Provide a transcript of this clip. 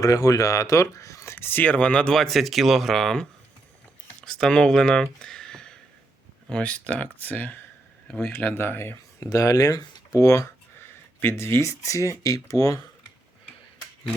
Регулятор. Серва на 20 кг встановлена. Ось так це виглядає. Далі по підвісці і по